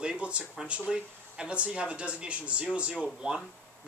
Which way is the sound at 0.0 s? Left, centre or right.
Centre.